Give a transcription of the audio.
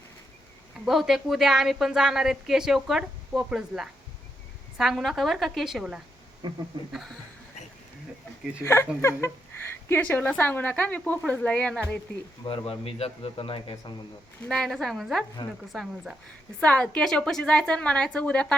बहुतेक उद्या आम्ही पण जाणार आहेत केशवकड पोपळजला. सांगू नका बरं का केशवला. केशवला सांगू नका मी पोफळजला येणार आहे ती. बरं बरं, मी जाता जाता नाही काय सांगून जात. नाही ना सांगून जात, नको सांगून जा. केशवपाशी जायचं आणि म्हणायचं उद्या.